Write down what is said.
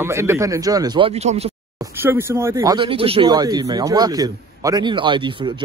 I'm an independent journalist. Why have you told me to Show me some ID. I don't need to show you ID, mate. I'm working. I don't need an ID for.